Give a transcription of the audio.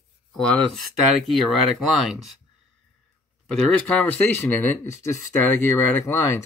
A lot of staticky, erratic lines. But there is conversation in it. It's just staticky, erratic lines.